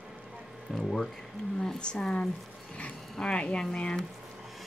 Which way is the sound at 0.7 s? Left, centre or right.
Centre.